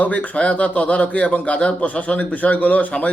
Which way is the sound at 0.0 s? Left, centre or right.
Left.